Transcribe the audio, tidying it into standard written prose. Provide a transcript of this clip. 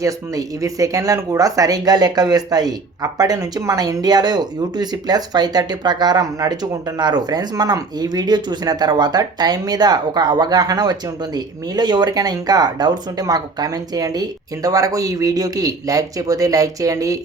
చేస్తుంది. ఇవి సెకండ్లను కూడా సరిగ్గా లెక్క వేస్తాయి. అప్పటి నుంచి మన ఇండియాలో UTC +5:30 ప్రకారం నడుచుకుంటున్నారు. ఫ్రెండ్స్, మనం ఈ వీడియో చూసిన తర్వాత టైం మీద ఒక అవగాహన వచ్చి ఉంటుంది. మీలో ఎవరికైనా ఇంకా డౌట్స్ ఉంటే మాకు కామెంట్ చేయండి. ఇంతవరకు ఈ వీడియోకి లైక్ చేయకపోతే లైక్ చేయండి.